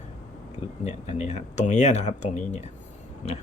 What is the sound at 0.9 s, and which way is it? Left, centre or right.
Speech, left.